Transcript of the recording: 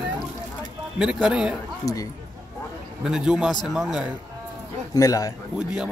मेरे करे हैं जी, मैंने जो माँ से मांगा है मिला है, वो दिया।